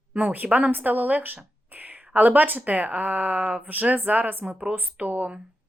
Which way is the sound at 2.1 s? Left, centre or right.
Right.